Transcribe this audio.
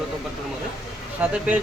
দোপাট্টার মধ্যে। সাথে পেয়ে।